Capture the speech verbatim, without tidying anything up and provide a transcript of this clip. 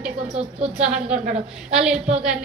కొంచెం ఉత్సాహంగా ఉండడం, వాళ్ళు వెళ్ళిపోగానే.